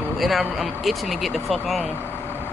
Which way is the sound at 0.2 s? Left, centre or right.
Centre.